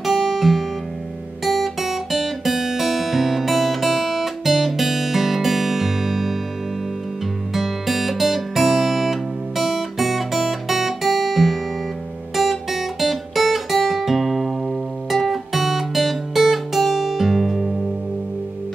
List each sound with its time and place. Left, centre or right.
0.0 s guitar: centre
7.5 s guitar: centre
15.0 s music: centre